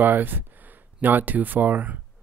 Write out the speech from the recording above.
Drive, not too far.